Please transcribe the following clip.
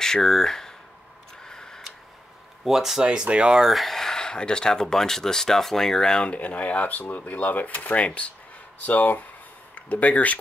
Sure what size they are. I just have a bunch of this stuff laying around and I absolutely love it for frames. So the bigger